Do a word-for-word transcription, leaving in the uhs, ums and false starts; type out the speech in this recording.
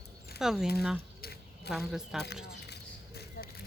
Powinno Wam wystarczyć.